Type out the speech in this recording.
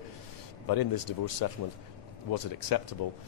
But in this divorce settlement, was it acceptable?